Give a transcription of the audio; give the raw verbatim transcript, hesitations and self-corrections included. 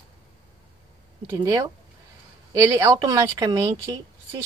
Entendeu? Ele automaticamente se